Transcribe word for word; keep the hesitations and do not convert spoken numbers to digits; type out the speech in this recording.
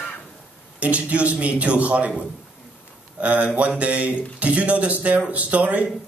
Introduced me to Hollywood. And one day, did you know the story?